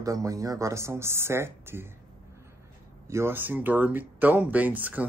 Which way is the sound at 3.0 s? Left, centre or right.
Centre.